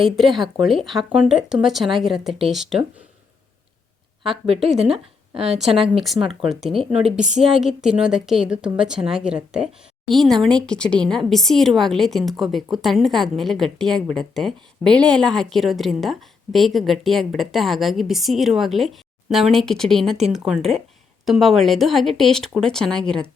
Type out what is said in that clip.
ಇದ್ದರೆ ಹಾಕ್ಕೊಳ್ಳಿ, ಹಾಕ್ಕೊಂಡ್ರೆ ತುಂಬ ಚೆನ್ನಾಗಿರುತ್ತೆ ಟೇಸ್ಟು. ಹಾಕಿಬಿಟ್ಟು ಇದನ್ನು ಚೆನ್ನಾಗಿ ಮಿಕ್ಸ್ ಮಾಡ್ಕೊಳ್ತೀನಿ. ನೋಡಿ, ಬಿಸಿಯಾಗಿ ತಿನ್ನೋದಕ್ಕೆ ಇದು ತುಂಬ ಚೆನ್ನಾಗಿರುತ್ತೆ. ಈ ನವಣೆ ಕಿಚಡಿನ ಬಿಸಿ ಇರುವಾಗಲೇ ತಿಂದ್ಕೋಬೇಕು, ತಣ್ಣಗಾದ ಮೇಲೆ ಗಟ್ಟಿಯಾಗಿ ಬಿಡುತ್ತೆ. ಬೇಳೆ ಎಲ್ಲ ಹಾಕಿರೋದ್ರಿಂದ ಬೇಗ ಗಟ್ಟಿಯಾಗಿ ಬಿಡುತ್ತೆ. ಹಾಗಾಗಿ ಬಿಸಿ ಇರುವಾಗಲೇ ನವಣೆ ಕಿಚಡಿನ ತಿಂದ್ಕೊಂಡ್ರೆ ತುಂಬ ಒಳ್ಳೆಯದು, ಹಾಗೆ ಟೇಸ್ಟ್ ಕೂಡ ಚೆನ್ನಾಗಿರುತ್ತೆ.